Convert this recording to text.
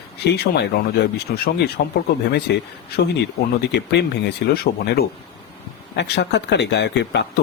সেই সময় রণজয় বিষ্ণুর সঙ্গে সম্পর্ক ভেঙেছে সোহিনীর, অন্যদিকে প্রেম ভেঙেছিল শোভনেরও। এক সাক্ষাৎকারে গায়কের প্রাক্তন